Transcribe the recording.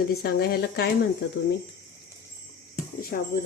सांगा, ह्याला काय म्हणता तुम्ही? साबुदाणा.